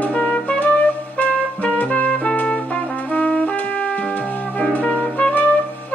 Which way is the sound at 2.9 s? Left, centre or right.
Left.